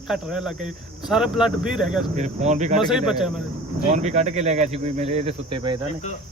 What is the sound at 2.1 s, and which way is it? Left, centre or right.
Speech, right.